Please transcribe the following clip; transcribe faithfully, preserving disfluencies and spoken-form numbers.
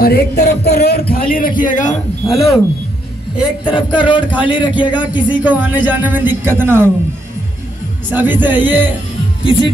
और एक तरफ का रोड खाली रखिएगा। हेलो, एक तरफ का रोड खाली रखिएगा, किसी को आने जाने में दिक्कत ना हो। सभी से ये किसी।